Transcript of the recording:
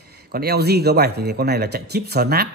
Còn LG G7 thì con này là chạy chip Snap.